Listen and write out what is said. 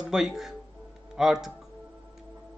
Bayık. Artık.